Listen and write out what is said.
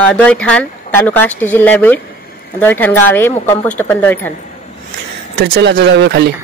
दोयठाण, तालुका आष्टी, जिल्हा बीड. दोयठाण गाव आहे, मुक्काम पोस्ट पण दोयठाण. तर चला आता जाऊया खाली.